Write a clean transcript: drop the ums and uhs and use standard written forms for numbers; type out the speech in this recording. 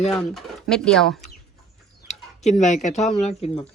เม็ดเดียว กินใบกระท่อมแล้วกินบัก